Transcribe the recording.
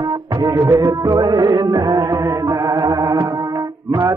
ये दोए नैना।